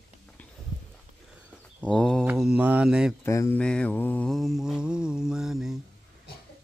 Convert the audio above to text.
Om mani padme Hum, Om mani.